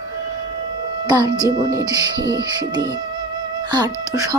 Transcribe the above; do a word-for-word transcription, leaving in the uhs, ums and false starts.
তার জীবনের শেষ দিন। আর তো।